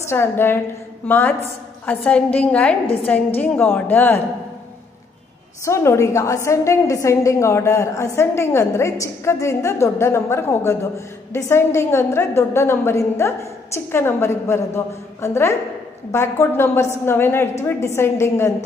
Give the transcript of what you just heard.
Standard maths ascending and descending order. So ನೋಡಿ, ಈಗ ascending descending order. Ascending ಅಂದರೆ ಚಿಕ್ಕದ್ರಿಂದ ದೊಡ್ಡ ನಂಬರ್ಗೆ ಹೋಗೋದು, ಡಿಸೆಂಡಿಂಗ್ ಅಂದರೆ ದೊಡ್ಡ ನಂಬರಿಂದ ಚಿಕ್ಕ ನಂಬರಿಗೆ ಬರೋದು. ಅಂದರೆ ಬ್ಯಾಕ್ವರ್ಡ್ ನಂಬರ್ಸ್ಗೆ ನಾವೇನು ಹೇಳ್ತೀವಿ? ಡಿಸೆಂಡಿಂಗ್ ಅಂತ.